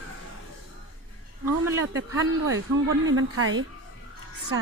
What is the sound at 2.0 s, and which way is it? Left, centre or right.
Speech, right.